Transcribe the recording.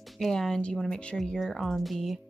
And you want to make sure you're on the